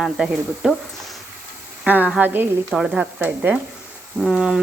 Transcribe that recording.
ಅಂತ ಹೇಳಿಬಿಟ್ಟು ಹಾಗೆ ಇಲ್ಲಿ ತೊಳೆದು ಹಾಕ್ತಾಯಿದ್ದೆ.